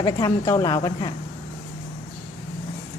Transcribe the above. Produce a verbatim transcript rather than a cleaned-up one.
ไปทำเกาเหลากันค่ะ